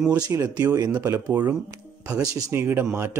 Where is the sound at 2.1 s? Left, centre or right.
Right.